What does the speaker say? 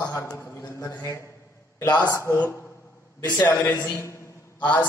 हार्दिक अभिनंदन है। क्लास 4 विषय अंग्रेजी। आज।